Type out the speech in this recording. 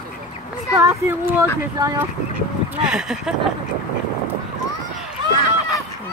发现我却想要来。